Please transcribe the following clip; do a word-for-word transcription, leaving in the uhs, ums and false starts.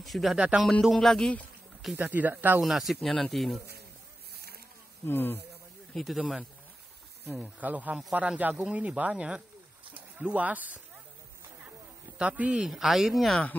Sudah datang mendung lagi. Kita tidak tahu nasibnya nanti ini. Hmm, itu teman. Hmm, kalau hamparan jagung ini banyak, luas. Tapi airnya.